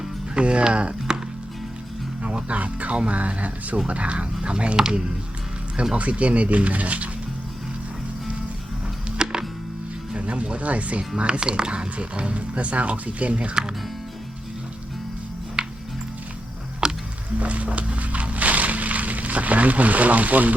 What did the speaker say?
เพื่อ เอาอากาศเข้ามานะฮะสู่กระถางทำให้ดินเพิ่มออกซิเจนในดินนะฮะ จากนั้นผมก็จะใส่เศษไม้เศษถ่านเศษอะไรเพื่อสร้างออกซิเจนให้เขานะฮะ จากนั้นผมจะลองพ่น